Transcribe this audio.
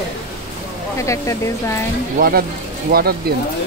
এটা একটা design. Order দিন।